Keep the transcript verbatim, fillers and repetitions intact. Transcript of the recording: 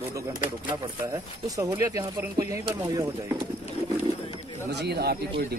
दो दो घंटे रुकना पड़ता है, तो सहूलियत यहाँ पर उनको यहीं पर मुहैया हो जाएगी। मजीद आपकी कोई।